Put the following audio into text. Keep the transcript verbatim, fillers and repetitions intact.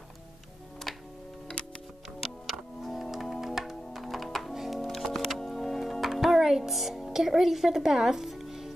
Alright, get ready for the bath.